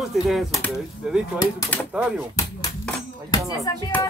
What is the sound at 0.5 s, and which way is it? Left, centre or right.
Music, centre.